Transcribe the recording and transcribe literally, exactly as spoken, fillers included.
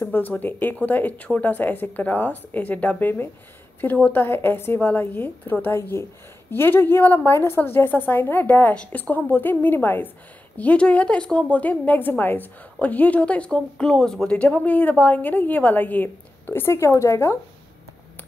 Symbols होते हैं। एक होता है एक छोटा सा ऐसे क्रॉस ऐसे डब्बे में, फिर होता है ऐसे वाला ये, फिर होता है ये। ये जो ये वाला माइनस वाला जैसा साइन है डैश, इसको हम बोलते हैं मिनिमाइज। ये जो ये होता है इसको हम बोलते हैं मैक्सिमाइज, और ये जो होता है इसको हम क्लोज बोलते हैं। जब हम ये दबाएंगे ना ये वाला ये, तो इससे क्या हो जाएगा,